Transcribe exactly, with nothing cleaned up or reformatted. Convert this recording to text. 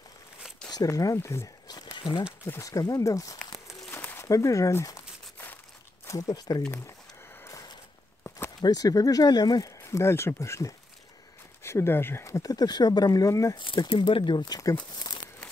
Сержант или старшина кто-то скомандовал. Побежали на построение. Бойцы побежали, а мы дальше пошли. Сюда же. Вот это все обрамленно таким бордюрчиком.